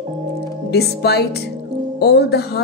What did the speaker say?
Despite all the